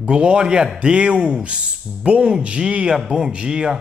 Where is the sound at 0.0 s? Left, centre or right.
Right.